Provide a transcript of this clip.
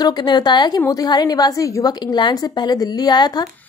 ने बताया कि मोतिहारी निवासी युवक इंग्लैंड से पहले दिल्ली आया था।